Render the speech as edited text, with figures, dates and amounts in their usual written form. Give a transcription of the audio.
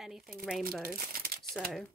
Anything rainbow. So.